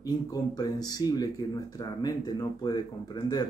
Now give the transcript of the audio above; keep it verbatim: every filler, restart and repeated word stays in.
incomprensible que nuestra mente no puede comprender.